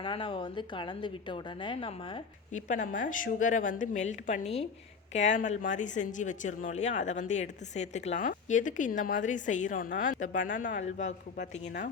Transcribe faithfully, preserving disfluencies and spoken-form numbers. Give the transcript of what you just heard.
பனானாவை வந்து கலந்து விட்ட உடனே நம்ம இப்போ நம்ம சுகரை வந்து மெல்ட் பண்ணி கேரமல் மாதிரி செஞ்சு வச்சுருந்தோம் இல்லையா, அதை வந்து எடுத்து சேர்த்துக்கலாம். எதுக்கு இந்த மாதிரி செய்கிறோன்னா, இந்த பனானா அல்வாவுக்கு பார்த்தீங்கன்னா.